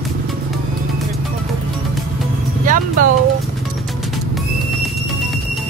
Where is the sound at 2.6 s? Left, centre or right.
Centre.